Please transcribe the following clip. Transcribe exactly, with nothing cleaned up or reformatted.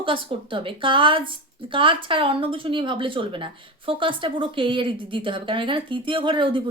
Focus করতে হবে। কাজ কাজ ছাড়া অন্য কিছু নিয়ে ভাবলে চলবে না। ফোকাসটা পুরো কেরিয়ারে দিতে হবে, কারণ এখানে তৃতীয় ঘরের অধিপতি।